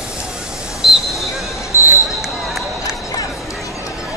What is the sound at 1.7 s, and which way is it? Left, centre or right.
Basketball bounce, right.